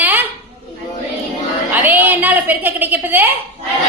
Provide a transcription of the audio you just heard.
அதே எண்ணால பெருக்க கிடைக்கப்பது.